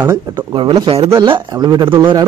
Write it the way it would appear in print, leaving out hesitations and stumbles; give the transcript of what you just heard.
കേട്ടോ. കുഴപ്പമില്ല, ഫാനൊന്നുമല്ല, നമ്മൾ വീട്ടടുത്തുള്ളവരാണ്.